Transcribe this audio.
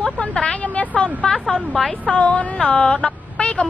ធុនតារាខ្ញុំមាន07 08 012ក៏